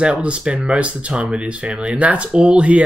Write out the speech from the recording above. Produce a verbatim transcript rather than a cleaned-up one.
Able to spend most of the time with his family, and that's all he